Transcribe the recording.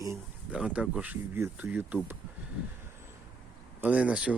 А також і в YouTube. Але на сьогодні.